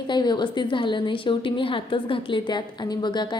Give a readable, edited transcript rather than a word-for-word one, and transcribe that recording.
काही व्यवस्थित झालं नाही. शेवटी मी हातच घातले त्यात आणि बघा काय.